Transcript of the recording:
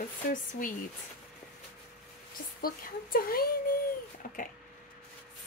It's so sweet. Just look how tiny. Okay.